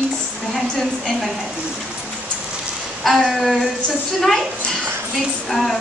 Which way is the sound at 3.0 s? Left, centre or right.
Centre.